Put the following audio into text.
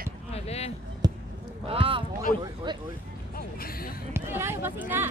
Herlig. Oi, oi, oi. Bra jobba, Signe.